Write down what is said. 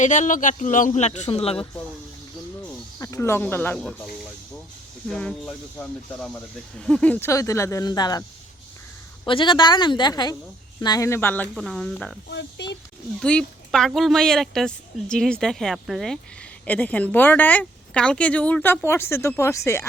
এটার লোক একটু লং হলে একটু সুন্দর লাগবে, একটু লংটা লাগবে। ভালো লাগবো। কেমন লাগতেছে আমি তার আমারে দেখি না। ছবি তোলা দেবেন, দাঁড়ান ওই জায়গায় দাঁড়ান, আমি দেখাই। না হেনে ভালো লাগবো না, দাঁড়ান। দুই পাগল মাইয়ের একটা জিনিস দেখায় আপনারে। এ দেখেন বড়টায় কালকে যে উল্টা পড়ছে তো পড়ছে।